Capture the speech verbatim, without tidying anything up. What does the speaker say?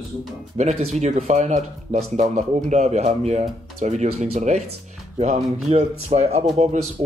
Super. Wenn euch das Video gefallen hat, lasst einen Daumen nach oben da. Wir haben hier zwei Videos links und rechts. Wir haben hier zwei Abo-Bobbles.